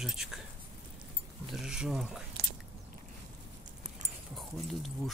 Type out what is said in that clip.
Дружок. Походу двушка.